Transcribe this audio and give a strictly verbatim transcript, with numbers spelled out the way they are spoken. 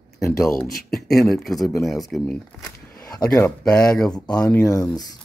indulge in it because they've been asking me. I got a bag of onions.